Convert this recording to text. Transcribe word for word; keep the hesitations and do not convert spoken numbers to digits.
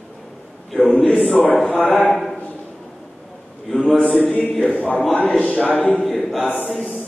कि उन्नीस सौ अठारह यूनिवर्सिटी के फरमान शाही के तासीस।